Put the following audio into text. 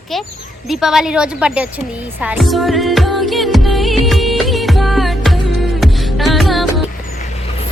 Okay, Deepavali రోజు birthday వచ్చింది ఈసారి.